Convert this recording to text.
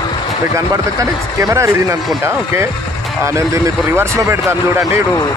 మీకు కనబడుతుంది, కానీ కెమెరా రీన్ అనుకుంటా. ఓకే, నేను దీన్ని ఇప్పుడు రివర్స్లో పెడతాను చూడండి. ఇప్పుడు.